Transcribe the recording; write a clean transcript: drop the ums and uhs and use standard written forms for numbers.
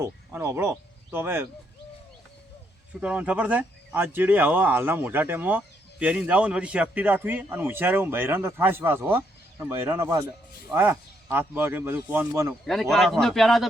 અને હોભળો તો હવે શું કરવાનું ખબર છે? આ ચીડી હવે હાલના મોટા ટેમમાં પહેરીને જાઓ ને બધી સેફટી રાખવી અને હોશિયાર એવું બહેરાન તો ખાસ પાસ હો. અને બહેરાના પાસ આ હાથ બાગ એ બધું કોણ બોન એને કાચીનો પહેરા તો.